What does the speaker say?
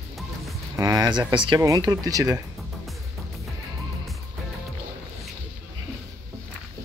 Ha, zapaska balon turibdi ichida.